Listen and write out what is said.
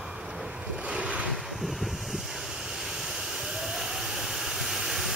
(no speech)